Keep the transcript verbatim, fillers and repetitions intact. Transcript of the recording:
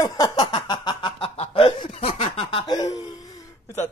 Is that